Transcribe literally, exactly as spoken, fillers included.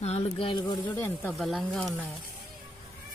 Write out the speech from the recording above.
నాలుగు కాయలు కూడా చూడు ఎంత బలంగా ఉన్నాయో.